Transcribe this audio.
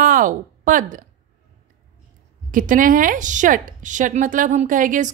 पद। कितने हैं? षट। षट मतलब हम कहेंगे।